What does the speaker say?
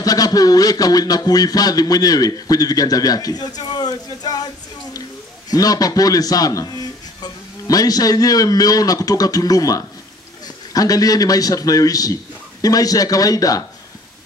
Atakapouweka na kuhifadhi mwenyewe kwenye viganja vyake. Nawapa pole sana. Maisha yenyewe mmeona kutoka Tunduma. Angalieni maisha tunayoishi, ni maisha ya kawaida.